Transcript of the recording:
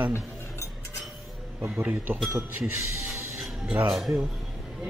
Paborito ko to, cheese. Grabe oh.